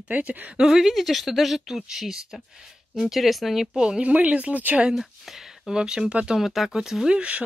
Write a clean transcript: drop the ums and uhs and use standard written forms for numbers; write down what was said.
Ну, вы видите, что даже тут чисто. Интересно, они пол не мыли случайно. В общем, потом вот так вот вышел.